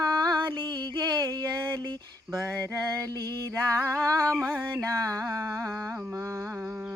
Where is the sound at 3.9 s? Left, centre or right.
Centre.